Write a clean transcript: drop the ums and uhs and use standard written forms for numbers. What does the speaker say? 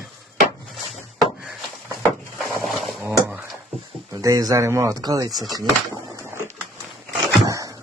О, надеюсь, зараз мо отколиться чи ні?